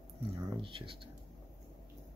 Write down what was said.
Не, вроде чисто.